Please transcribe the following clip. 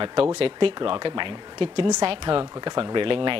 Tú sẽ tiết lộ các bạn cái chính xác hơn của cái phần relink này.